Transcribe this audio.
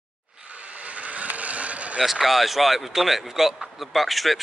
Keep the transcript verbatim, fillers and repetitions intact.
Yes guys, right, we've done it. We've got the back strips.